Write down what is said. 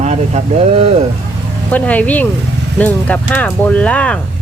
มาเด้อครับเด้อ เพิ่นให้วิ่ง1กับ5บนล่าง